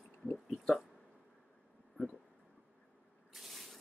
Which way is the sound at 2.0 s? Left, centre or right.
Right.